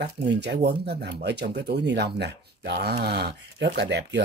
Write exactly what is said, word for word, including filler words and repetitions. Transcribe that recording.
Tắc nguyên trái quấn nó nằm ở trong cái túi ni lông nè. Đó, rất là đẹp chưa?